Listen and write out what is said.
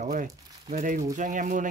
Này về đầy đủ cho anh em luôn.